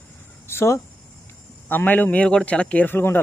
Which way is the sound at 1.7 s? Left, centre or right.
Left.